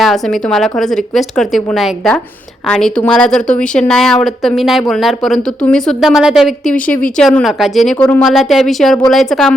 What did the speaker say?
असं मी तुम्हाला खरंच रिक्वेस्ट करते पुन्हा एकदा. आणि तुम्हाला जर तो विषय नाही आवडत तर मी नाही बोलणार, परंतु तुम्हीसुद्धा मला त्या व्यक्तीविषयी विचारू नका, जेणेकरून मला त्या विषयावर बोलायचं काम.